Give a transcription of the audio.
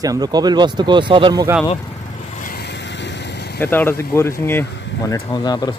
हाम्रो कपिलवस्तुको सदरमुकाम हो। यताबाट चाहिँ गोरुसिङे भन्ने ठाउँ जाँदो रहेछ।